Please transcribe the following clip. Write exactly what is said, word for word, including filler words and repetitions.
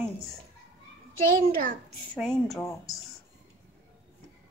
Raindrops. Raindrops.